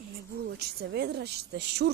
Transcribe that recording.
Не було, чи це видра, чи це щур.